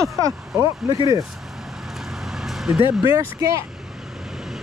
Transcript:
Oh, look at this. Is that bear scat?